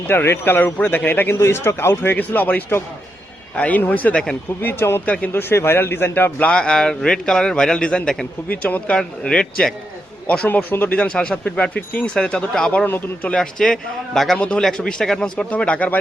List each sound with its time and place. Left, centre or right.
0.1 s speech: left
1.4 s speech: left
2.1 s speech: left
4.6 s speech: left
5.0 s speech: left
5.3 s speech: left
6.5 s a man's voice: centre
8.4 s speech: left
8.9 s a man's voice: centre
10.4 s speech: left
10.9 s a man's voice: centre
14.3 s a man's voice: centre
15.4 s speech: left